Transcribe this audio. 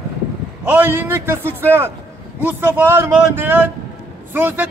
Hainlikle suçlayan Mustafa Armağan denen sözde